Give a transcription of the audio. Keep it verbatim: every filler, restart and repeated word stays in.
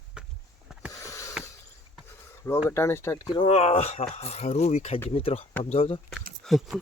Vlog અટાણે start કર્યો. રૂ વિખાઈ ગયું મિત્રો, આમ જાવ તો.